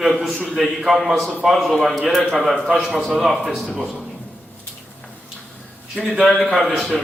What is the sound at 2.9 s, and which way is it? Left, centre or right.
Speech, centre.